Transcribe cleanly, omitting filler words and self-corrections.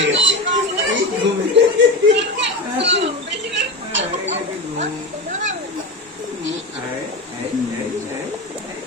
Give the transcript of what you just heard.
এই ঘুমে।